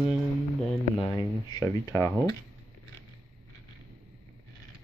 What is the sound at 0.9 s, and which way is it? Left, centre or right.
Speech, centre.